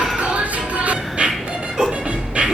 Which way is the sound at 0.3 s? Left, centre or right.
Right.